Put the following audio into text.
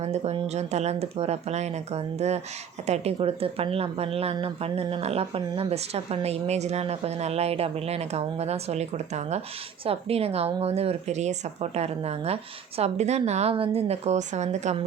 வந்து கொஞ்சம் தளர்ந்து போகிறப்பெல்லாம் எனக்கு வந்து தட்டி கொடுத்து பண்ணலாம் பண்ணலாம், இன்னும் பண்ணு, இன்னும் நல்லா பண்ணு, இன்னும் பெஸ்ட்டாக பண்ணு, இமேஜ்லாம் இன்னும் கொஞ்சம் நல்லாயிடும் அப்படின்லாம் எனக்கு அவங்க தான் சொல்லிக் கொடுத்தாங்க. ஸோ அப்படி எனக்கு அவங்க வந்து ஒரு பெரிய சப்போர்ட்டாக இருந்தாங்க. ஸோ அப்படி தான் நான் வந்து இந்த கோர்ஸை வந்து.